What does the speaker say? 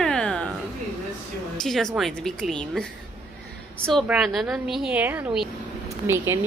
She just wanted to be clean. So Brandon and me here, and we making.